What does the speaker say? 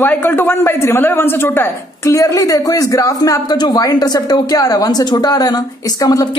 Y equal to 1/3 मतलब 1 से छोटा है। क्लियरली देखो इस ग्राफ में आपका जो y intercept है वो क्या आ रहा है, 1 से छोटा आ रहा है ना। इसका मतलब क्या?